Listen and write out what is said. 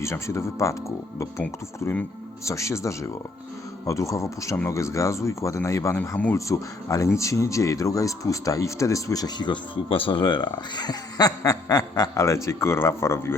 Zbliżam się do wypadku, do punktu, w którym coś się zdarzyło. Odruchowo puszczam nogę z gazu i kładę na jebanym hamulcu, ale nic się nie dzieje, droga jest pusta i wtedy słyszę chichot współpasażera. Ale cię kurwa porobiłem.